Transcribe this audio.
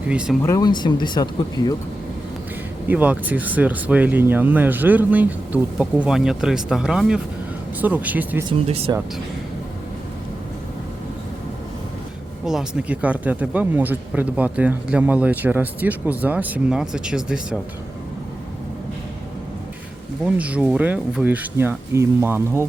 8 гривень 70 копійок. І в акції сир "Своя лінія" нежирний. Тут пакування 300 грамів, 46,80. Власники карти АТБ можуть придбати для малечі растішку за 17,60. Бонжури, вишня і манго.